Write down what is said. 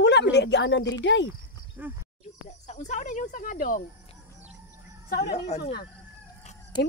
Wala man agianan diri day. Sa unsa na yung sanga dong? Sa una yung sanga?